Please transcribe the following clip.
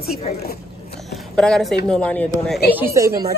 But I gotta save Noelani a donut, and she's saving my.